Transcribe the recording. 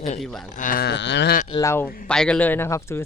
พี่หวัง นะฮะเราไปกันเลยนะครับซื้อ